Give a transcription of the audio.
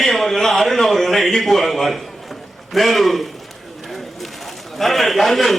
அவர்களும் அருண் அவர்களும் இனிப்பு வழங்குவார்கள். மேலூர் கர்ணன்.